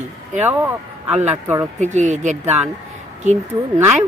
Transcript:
এরাও আল্লাহর তরফ থেকে এদের দান, কিন্তু নায়ক।